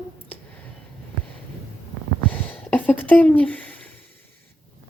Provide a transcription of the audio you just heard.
Ефективні.